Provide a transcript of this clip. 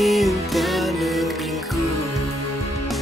Cinta negeriku.